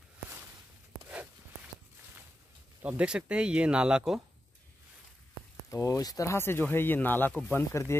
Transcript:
तो आप देख सकते हैं ये नाला को, तो इस तरह से जो है ये नाला को बंद कर दिया।